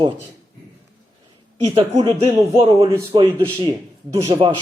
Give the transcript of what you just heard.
Господь. І таку людину, ворогу людської душі, дуже важко.